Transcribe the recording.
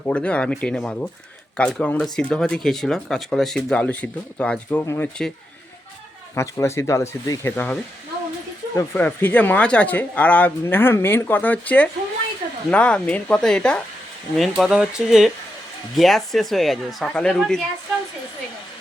করে দেবো আর আমি টেনে বাঁধবো। কালকেও আমরা সিদ্ধ ভাতই খেয়েছিলাম, কাঁচকলা সিদ্ধ আলু সিদ্ধ। তো আজকেও মনে হচ্ছে কাঁচকলা সিদ্ধ আলু সিদ্ধই খেতে হবে। তো ফ্রিজে মাছ আছে। আর মেন কথা হচ্ছে না, মেন কথা এটা, মেন কথা হচ্ছে যে গ্যাস শেষ হয়ে গেছে। সকালে রুটি গ্যাসটাও শেষ হয়ে গেছে।